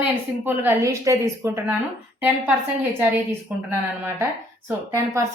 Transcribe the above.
నేను సింపుల్గా లీస్టే తీసుకుంటున్నాను. 10% హెచ్ఆర్ఏ తీసుకుంటున్నాను అనమాట. సో 10%